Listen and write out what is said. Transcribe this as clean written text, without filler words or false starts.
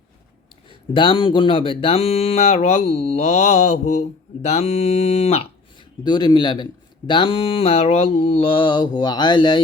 দাম গুণ হবে দাম্মারাল্লাহু, দাম্মা দূরে মিলাবেন, দাম্মারাল্লাহু।